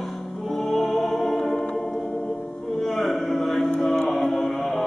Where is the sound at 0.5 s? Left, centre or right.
Centre.